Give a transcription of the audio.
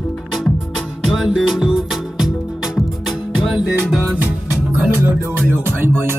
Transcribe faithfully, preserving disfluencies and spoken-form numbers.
Girl them love, girl them dance. Girl, love the way you wine, boy.